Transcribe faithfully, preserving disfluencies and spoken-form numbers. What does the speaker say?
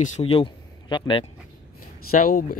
Isuzu rất đẹp, sáu.